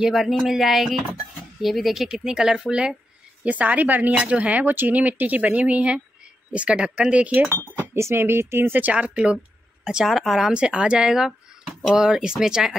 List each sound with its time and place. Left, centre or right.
0.0 s speech: centre
7.9 s speech: right; by 12.7 s centre